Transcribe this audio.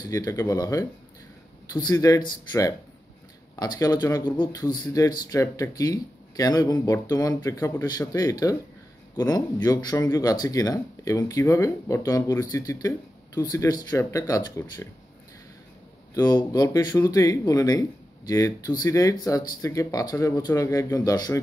যেটাকে বলা হয় থুসিডাইডস ট্র্যাপ। আজকে আলোচনা করব থুসিডাইডস ট্র্যাপটা কি, কেন এবং বর্তমান প্রেক্ষাপটের সাথে এটার কোনো যোগ সংযোগ আছে কিনা এবং কিভাবে বর্তমান পরিস্থিতিতে থুসিডাইডস ট্র্যাপটা কাজ করছে। তো গল্পের শুরুতেই বলে নেই যে থুসিডাইডস আজ থেকে 5000 বছর আগে একজন দার্শনিক।